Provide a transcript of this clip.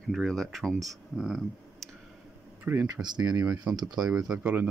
Secondary electrons. Pretty interesting anyway, fun to play with. I've got